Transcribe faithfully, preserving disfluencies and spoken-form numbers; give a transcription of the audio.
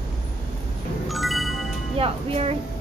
Yeah, we are.